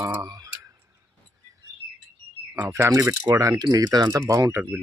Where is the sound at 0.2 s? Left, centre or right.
Right.